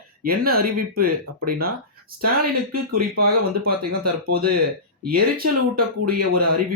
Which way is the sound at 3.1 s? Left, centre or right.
Right.